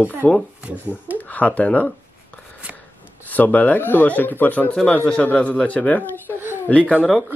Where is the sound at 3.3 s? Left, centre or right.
Centre.